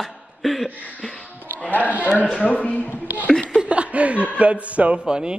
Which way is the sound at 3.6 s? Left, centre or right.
Right.